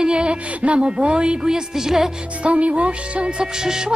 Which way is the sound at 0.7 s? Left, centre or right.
Right.